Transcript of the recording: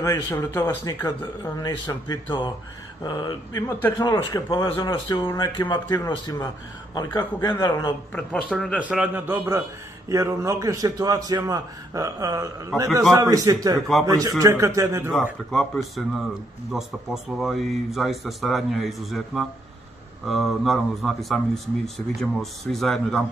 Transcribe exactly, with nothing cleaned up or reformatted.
Međusobno, to vas nikad nisam pitao. Ima tehnološke povezanosti u nekim aktivnostima, ali kako generalno, pretpostavljam da je saradnja dobra, jer u mnogim situacijama Pa ne da preklapaju se, preklapaju zavisite, već se, čekate jedne druge. Da, preklapaju se na dosta poslova i zaista saradnja je izuzetna. E, naravno, znate sami, mi se viđamo svi zajedno jedan.